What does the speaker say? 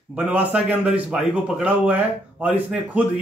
बनवासा के अंदर इस भाई को पकड़ा हुआ है और इसने खुद।